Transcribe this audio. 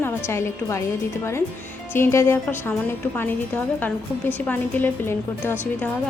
আবার চাইলে একটু বাড়িয়েও দিতে পারেন। চিনিটা দেওয়ার পর সামান্য একটু পানি দিতে হবে, কারণ খুব বেশি পানি দিলে ব্লেন্ড করতে অসুবিধা হবে।